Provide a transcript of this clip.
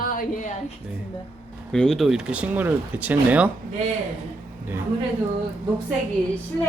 아, 예, 알겠습니다. 그리고 여기도 이렇게 식물을 배치했네요. 네. 네. 아무래도 녹색이 실내.